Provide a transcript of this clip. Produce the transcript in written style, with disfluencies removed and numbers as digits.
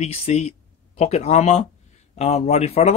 DC Pocket Armor right in front of